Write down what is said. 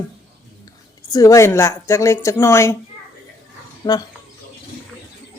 ซื้อไว้นั่นละจักเล็กจักน้อย เนาะ